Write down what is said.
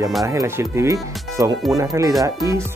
Llamadas en la Shield TV son una realidad y